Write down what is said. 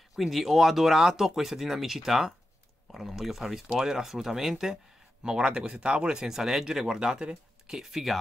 Quindi ho adorato questa dinamicità. Ora non voglio farvi spoiler assolutamente, ma guardate queste tavole senza leggere, guardatele, che figata.